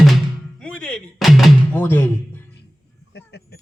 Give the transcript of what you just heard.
மூதேவி. மூதேவி.